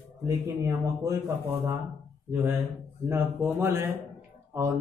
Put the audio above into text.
लेकिन यह मकोय का पौधा जो है न कोमल है और।